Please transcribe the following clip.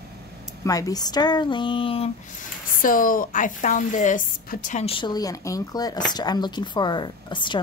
Might be sterling. So I found this potentially an anklet. I'm looking for a sterling.